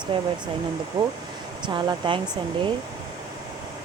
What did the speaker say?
Subscribers అయినందుకు చాలా thanks అండి.